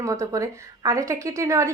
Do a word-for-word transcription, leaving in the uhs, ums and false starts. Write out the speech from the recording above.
মতো করে। আর এটা কেটে নেওয়ার।